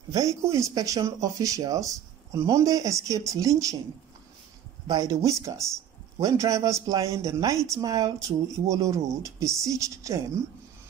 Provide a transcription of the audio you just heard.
Vehicle inspection officials on Monday escaped lynching by the whiskers when drivers plying the 9th Mile to Iwollo Road besieged them.